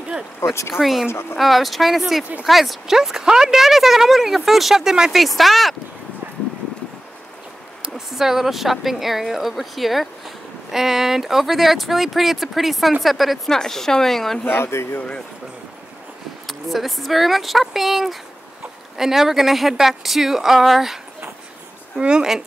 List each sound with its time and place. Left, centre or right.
0.4 s speech: left
0.7 s speech: centre
5.1 s speech: centre
7.9 s a woman's voice: centre
14.5 s speech: left
16.4 s speech: centre